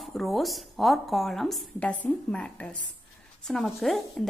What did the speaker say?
Rows or columns doesn't matters. So நமக்கு இந்த